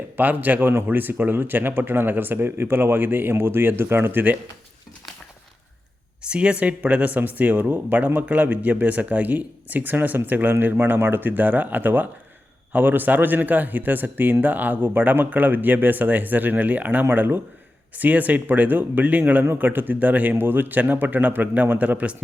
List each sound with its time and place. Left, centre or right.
0.2 s speech: right
6.2 s speech: centre